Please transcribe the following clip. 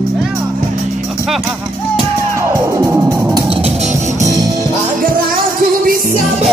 Agar aku bisa.